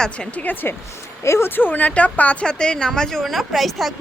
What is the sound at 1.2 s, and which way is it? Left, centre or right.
Speech, left.